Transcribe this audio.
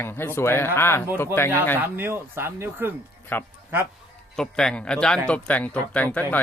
งให้สวย ตกแต่งครับด้านบน ตกแต่งยังไง ความยาว3 นิ้ว3 นิ้วครึ่ง ครับ ครับ ตกแต่งอาจารย์ตกแต่งสักหน่อย